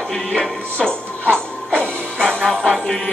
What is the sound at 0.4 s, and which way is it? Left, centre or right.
Music, left.